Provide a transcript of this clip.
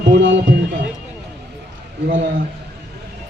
బోనాల పేరిట ఇవాళ.